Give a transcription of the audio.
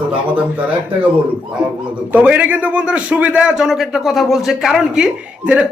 দামাদামি তারা 1 টাকা বলুক, আমার কোনো দুঃখ। তবে এটা কিন্তু বন্ধুরা সুবিধাজনক একটা কথা বলছে, কারণ কি যেটা।